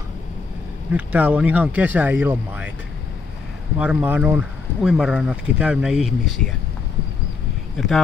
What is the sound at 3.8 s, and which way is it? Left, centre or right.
Speech, centre.